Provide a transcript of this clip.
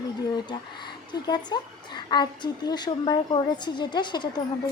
Video এটা, ঠিক আছে? আর তৃতীয় সোমবার করেছি যেটা, সেটা তোমাদের।